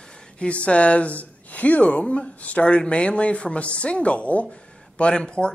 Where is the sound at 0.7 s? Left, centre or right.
Left.